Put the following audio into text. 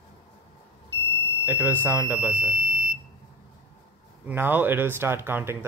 It will sound a buzzer. Now it will start counting the